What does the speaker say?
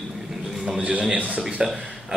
Mam nadzieję, że nie jest osobiste.